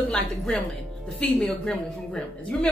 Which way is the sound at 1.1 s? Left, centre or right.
Centre.